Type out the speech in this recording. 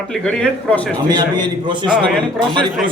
આટલી ઘડી એ જ પ્રોસેસ. અમે આપી એની પ્રોસેસ. હા, એની પ્રોસેસ.